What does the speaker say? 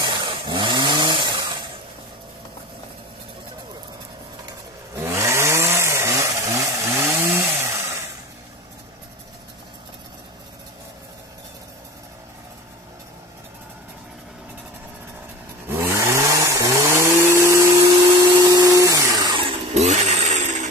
(no speech)